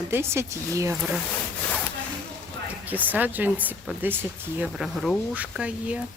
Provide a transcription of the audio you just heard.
10 євро. Такі саджанці по 10 євро. Грушка є.